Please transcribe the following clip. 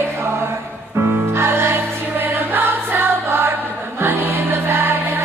Car. I left you in a motel bar, put the money in the bag and